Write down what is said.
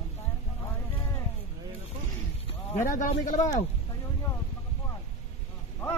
Yan na, galaw mo yung kalabaw.